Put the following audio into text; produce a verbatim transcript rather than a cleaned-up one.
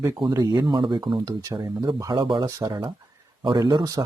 ಬೇಕು ಅಂದ್ರೆ ಏನ್ ಮಾಡಬೇಕು ಅನ್ನುವಂಥ ವಿಚಾರ ಏನಂದ್ರೆ ಬಹಳ ಬಹಳ ಸರಳ. ಅವರೆಲ್ಲರೂ ಸಹ.